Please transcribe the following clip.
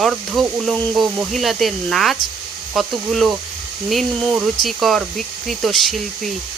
অর্ধ উলঙ্গ মহিলাদের নাচ কতগুলো নিম্নরুচিকর বিকৃত শিল্পী।